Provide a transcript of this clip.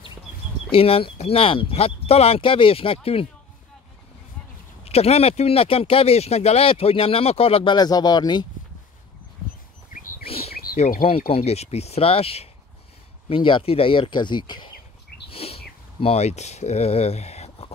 Innen nem, hát talán kevésnek tűn. Csak nem tűn nekem kevésnek, de lehet, hogy nem, nem akarlak belezavarni. Jó, Hongkong és pisztrás. Mindjárt ide érkezik majd.